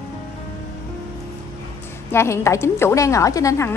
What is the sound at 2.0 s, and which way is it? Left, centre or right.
A woman's voice, centre.